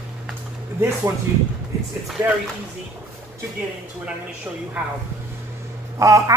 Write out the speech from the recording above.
This one's it's very easy to get into, and I'm going to show you how.